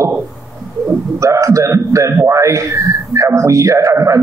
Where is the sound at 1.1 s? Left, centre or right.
Right.